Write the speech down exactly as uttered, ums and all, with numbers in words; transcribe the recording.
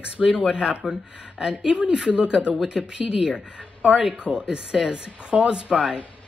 Explain what happened. And even if you look at the Wikipedia article, it says caused by.